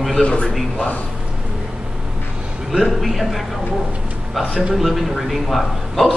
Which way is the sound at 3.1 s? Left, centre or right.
Centre.